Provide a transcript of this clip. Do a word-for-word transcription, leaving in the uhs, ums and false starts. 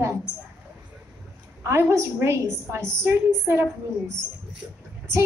That. I was raised by a certain set of rules.